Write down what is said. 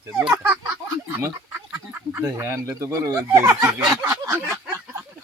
बरं का? मग दही आणलं तर बरोबर दही.